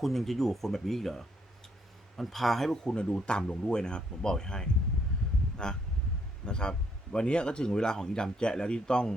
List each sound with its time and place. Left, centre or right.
0.0 s speech: centre
2.8 s a man's voice: left
6.4 s a man's voice: left